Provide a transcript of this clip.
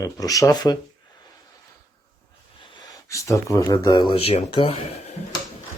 Про шафи. Ось так виглядає ложенка.